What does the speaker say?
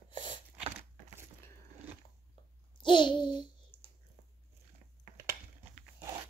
Yay.